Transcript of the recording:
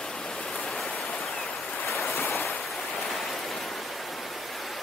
(no speech)